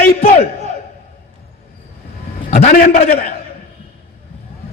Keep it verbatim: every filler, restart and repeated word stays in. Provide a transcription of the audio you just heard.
ഇപ്പോൾ. അതാണ് ഞാൻ പറഞ്ഞത്.